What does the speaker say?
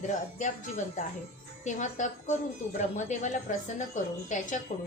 अद्याप जिवंत आहे. तेव्हा तप करून तू ब्रह्मदेवाला प्रसन्न करून त्याच्याकडून.